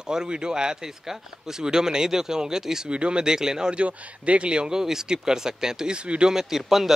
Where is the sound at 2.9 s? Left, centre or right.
Right.